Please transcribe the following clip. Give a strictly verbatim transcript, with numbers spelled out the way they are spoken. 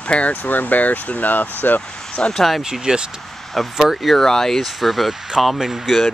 Parents were embarrassed enough, so sometimes you just avert your eyes for the common good.